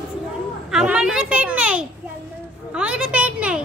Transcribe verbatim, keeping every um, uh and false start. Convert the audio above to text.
আমার কাছে পেট নেই, আমার কাছে পেট নেই।